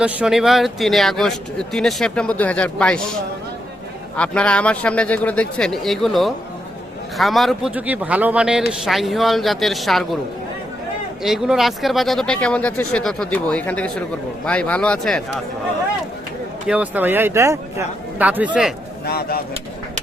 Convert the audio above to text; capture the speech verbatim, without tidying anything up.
শনিবার তিনে আগস্ট, তিনে সেপ্টেম্বর দুই হাজার বাইশ। আপনারা আমার সামনে যেগুলো দেখছেন, এগুলো খামার উপযোগী ভালো মানের শাহিওয়াল জাতের ষাঁড় গরু। এইগুলোর আজকের বাজার দরটা কেমন যাচ্ছে সে তথ্য দিব, এখান থেকে শুরু করব। ভাই, ভালো আছেন? কি অবস্থা ভাইয়া? এটা দাঁত হইছে? না, দাঁত।